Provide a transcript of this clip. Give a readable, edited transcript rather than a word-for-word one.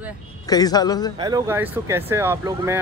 कई सालों से। हेलो गाइस, तो कैसे आप लोग? मैं